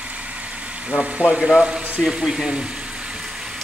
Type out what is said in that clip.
I'm gonna plug it up, see if we can.